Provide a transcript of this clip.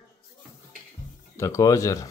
Također.